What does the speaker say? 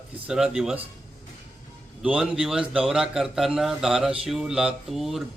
तिसरा दिवस, 2 दिवस दौरा करताना धाराशिव, लातूर,